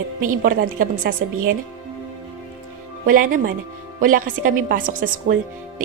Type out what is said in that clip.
May importante ka bang sasabihin? Wala naman. Wala kasi kaming pasok sa school.